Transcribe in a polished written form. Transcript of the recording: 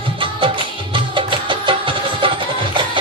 (no speech)